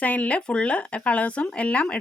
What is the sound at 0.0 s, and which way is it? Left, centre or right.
Speech, left.